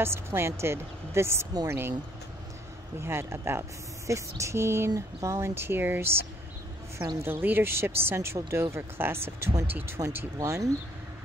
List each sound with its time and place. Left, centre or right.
0.0 s speech: right
3.0 s speech: right
7.2 s speech: right
10.1 s speech: right